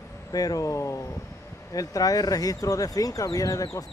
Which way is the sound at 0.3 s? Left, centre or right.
Left.